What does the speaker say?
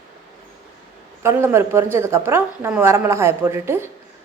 கடலைப்பருப்பு பொரிஞ்சதுக்கப்புறம் நம்ம வரமிளகாயை போட்டுட்டு.